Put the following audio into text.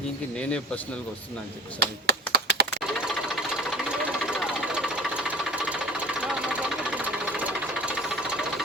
నేనే పర్సనల్గా వస్తున్నా అని చెప్పి సాయంత్రం.